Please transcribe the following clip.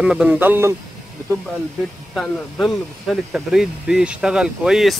لما بنضلل بتبقى البيت بتاعنا ظل، بالتالي التبريد بيشتغل كويس.